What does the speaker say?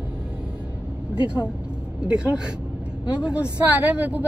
दिखाओ। दिखा। मेरे को गुस्सा आ रहा है, मेरे को।